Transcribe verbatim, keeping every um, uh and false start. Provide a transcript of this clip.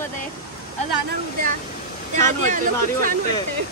मध्ये जाणार उद्या. छान वाटतंय, भारी वाटतंय.